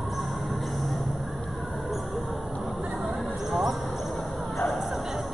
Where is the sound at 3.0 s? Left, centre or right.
Centre.